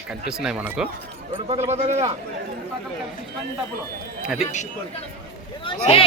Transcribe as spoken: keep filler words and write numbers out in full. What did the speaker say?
కనిపిస్తున్నాయి మనకు. అది.